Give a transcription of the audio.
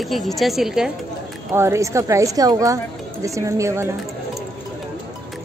देखिए घीचा सिल्क है और इसका प्राइस क्या होगा? जैसे मैम ये वाला।